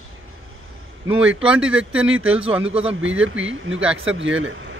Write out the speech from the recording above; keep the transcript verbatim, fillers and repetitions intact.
నువ్వు ఎట్లాంటి వ్యక్తి అని తెలుసు, అందుకోసం బీజేపీ నీకు యాక్సెప్ట్ చేయలేదు.